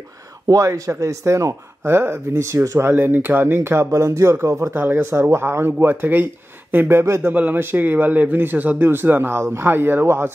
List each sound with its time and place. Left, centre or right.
0.5 s speech: right
2.9 s speech: right
4.8 s a man's voice: right